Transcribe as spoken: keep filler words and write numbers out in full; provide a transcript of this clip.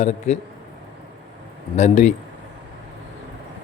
நன்றி.